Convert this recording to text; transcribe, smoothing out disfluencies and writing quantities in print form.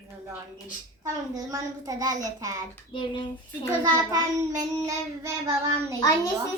Doğum günü. Tamamdır, bana bu kadar yeter. Devrim Sütü zaten benimle ve babamla yiyor. Annesi.